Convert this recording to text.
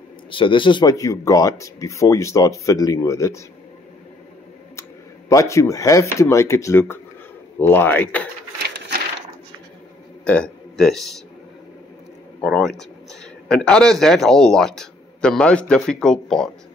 So this is what you've got before you start fiddling with it. But you have to make it look like this. All right. And out of that whole lot, the most difficult part.